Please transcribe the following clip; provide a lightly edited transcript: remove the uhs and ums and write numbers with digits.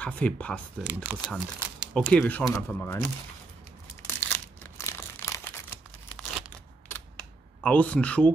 Kaffeepaste, interessant. Okay, wir schauen einfach mal rein. Außen Schoki.